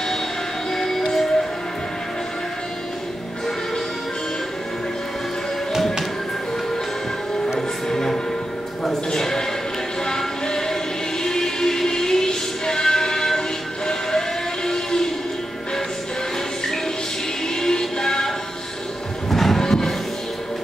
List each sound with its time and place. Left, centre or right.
0.7 s music: centre
7.9 s music: centre
9.1 s a sound: centre
10.0 s music: centre
13.8 s train: centre
17.6 s music: centre